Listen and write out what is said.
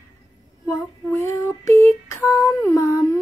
What will become of